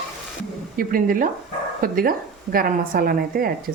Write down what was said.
ఇప్పుడు ఇందులో కొద్దిగా గరం మసాలాను అయితే యాడ్.